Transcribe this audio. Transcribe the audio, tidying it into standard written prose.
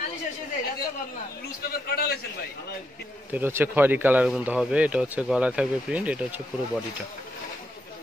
তো এটা হচ্ছে খয়েরি কালারের মধ্যে হবে। এটা হচ্ছে গলায় থাকবে প্রিন্ট, এটা হচ্ছে পুরো বডিটা।